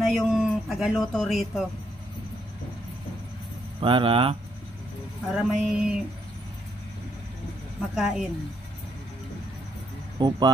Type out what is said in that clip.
Na yung tagaluto rito. Para? Para may makain. Upang.